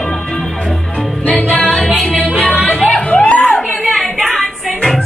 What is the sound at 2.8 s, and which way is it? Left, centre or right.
Music, centre.